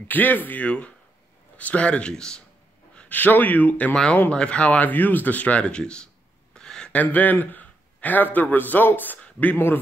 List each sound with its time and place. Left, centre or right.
0.1 s speech: left; by 2.4 s centre
3.1 s speech: left
3.9 s speech: centre
6.5 s a sound: centre
6.9 s a man's voice: left